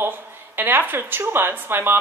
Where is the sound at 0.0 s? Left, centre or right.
Right.